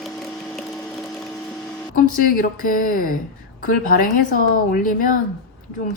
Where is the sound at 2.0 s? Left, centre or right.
Left.